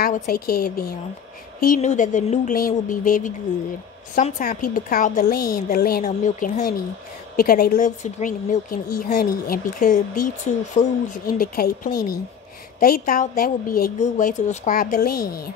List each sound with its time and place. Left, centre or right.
0.0 s speech: left